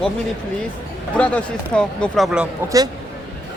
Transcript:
One minute, please. Brother, sister, no problem. Okay?